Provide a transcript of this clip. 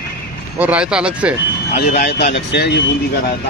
और रायता अलग से है? हाँ जी, रायता अलग से है, ये बूंदी का रायता।